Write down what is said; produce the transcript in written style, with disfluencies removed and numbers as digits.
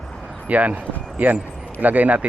Yan, yan. Ilagay natin.